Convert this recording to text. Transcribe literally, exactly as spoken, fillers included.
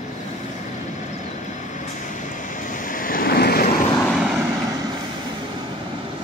(no speech)